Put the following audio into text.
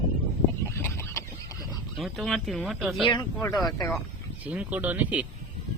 હું તમારથી મોટો છું. ઝીણકુડો હતો. ઝીણકુડો નથી.